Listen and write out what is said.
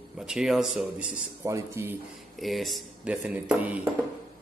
material. So this is quality is definitely.